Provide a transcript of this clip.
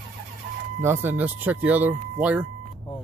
Nothing. Let's check the other wire.